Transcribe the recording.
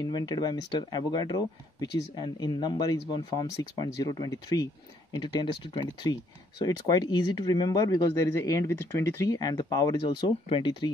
Invented by Mr. Avogadro, which is an in number is one form 6.023 into 10 raised to 23. So it's quite easy to remember because there is an end with 23 and the power is also 23.